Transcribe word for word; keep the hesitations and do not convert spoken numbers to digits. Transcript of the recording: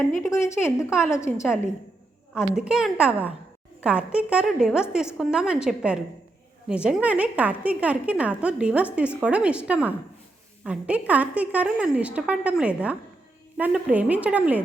అన్నిటి గురించి ఎందుకు ఆలోచించాలి? అందుకే అంటావా? కార్తీక్ గారు డివోర్స్ తీసుకుందామని చెప్పారు. నిజంగానే కార్తీక్ గారికి నాతో డివోర్స్ తీసుకోవడం ఇష్టమా? అంటే కార్తీక్ గారు నన్ను ఇష్టపడడం లేదా? నన్ను ప్రేమించడం లేదా?